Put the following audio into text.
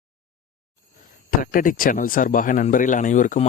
Tractor Tech channel சார்பாக நண்பர்கள் அனைவருக்கும்.